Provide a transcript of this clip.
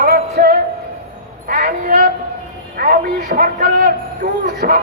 চালাচ্ছে তা নিয়ে আওয়ামী সরকারের।